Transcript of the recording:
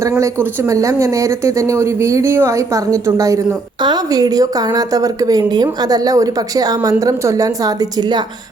മന്ത്രങ്ങളെക്കുറിച്ചുമെല്ലാം ഞാൻ നേരത്തെ തന്നെ ഒരു വീഡിയോ ആയി പറഞ്ഞിട്ടുണ്ടായിരുന്നു. ആ വീഡിയോ കാണാത്തവർക്ക് വേണ്ടിയും, അതല്ല ഒരു പക്ഷേ ആ മന്ത്രം ചൊല്ലാൻ സാധിച്ചില്ല,